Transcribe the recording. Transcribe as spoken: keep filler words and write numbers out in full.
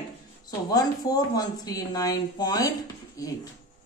So one four one three nine point eight.